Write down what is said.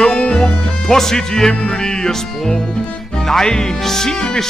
Ord på sit hjemlige sprog. Nej, sig hvis.